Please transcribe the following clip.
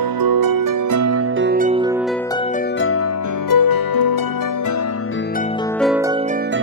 (no speech)